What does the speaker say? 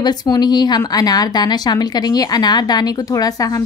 Tablespoon ही हम अनारदाना शामिल करेंगे। अनारदाने को थोड़ा सा हम